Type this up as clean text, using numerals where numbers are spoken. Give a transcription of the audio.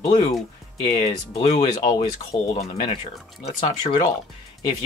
Blue is always cold on the miniature. That's not true at all. If